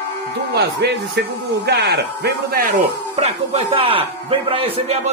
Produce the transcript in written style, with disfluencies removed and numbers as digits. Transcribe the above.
Duas vezes segundo lugar, vem Brunero para completar, vem para receber a